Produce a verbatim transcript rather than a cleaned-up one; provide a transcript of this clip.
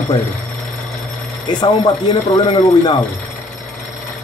Amperios. Esa bomba tiene problema en el bobinado.